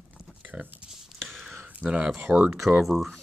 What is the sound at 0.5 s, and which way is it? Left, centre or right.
Speech, right.